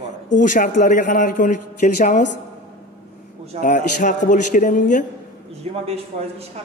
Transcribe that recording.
U shartlariga qanaqa kelishamiz? Ish haqi bo'lishi kerakmi unga? 25% ish.